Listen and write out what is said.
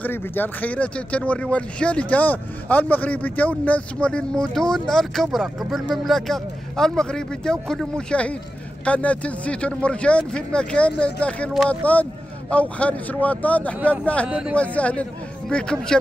المغربية الخيرات تنوريوها للجالية المغربية والناس مال المدن الكبرى قبل المملكة المغربية وكل مشاهد قناة الزيتون مرجان في المكان داخل الوطن أو خارج الوطن. أحبابنا أهلا وسهلا بكم.